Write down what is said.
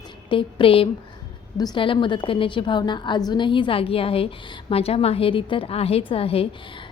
ते प्रेम, दुसऱ्याला मदत करण्याची भावना अजूनही जागी आहे. माझ्या माहेरी तर आहेच आहे.